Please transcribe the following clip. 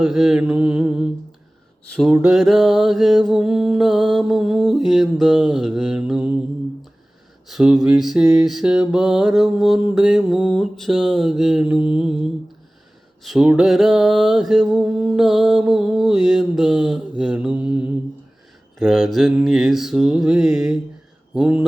ஆகணும், சுடராகவும் நாமும் உயர்ந்தாகணும். சுவிசேஷ பாரம் ஒன்றே மூச்சாகணும், சுடராகவும் நாமும் உயர்ந்தாகணும். ராஜன் இயேசுவே உம்.